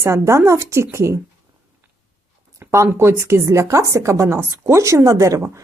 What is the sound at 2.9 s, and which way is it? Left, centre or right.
A woman's voice, right.